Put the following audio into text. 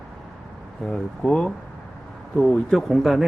되어 있고, 또 이쪽 공간에.